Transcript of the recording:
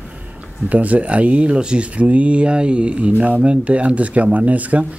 Entonces ahí los instruía y nuevamente antes que amanezca.